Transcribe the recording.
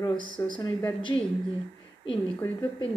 Rosso sono i bargigli. Indico i due.